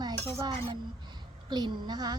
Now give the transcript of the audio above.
ในเพราะว่ามันกลิ่นนะคะ